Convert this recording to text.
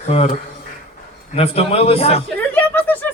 Не втомилися?